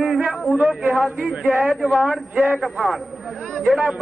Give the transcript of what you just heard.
نے اودوں کہیا سی، جے جوان جے کسان، جیہڑا۔